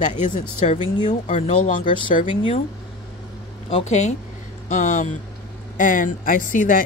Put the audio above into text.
That isn't serving you or no longer serving you. Okay? And I see that.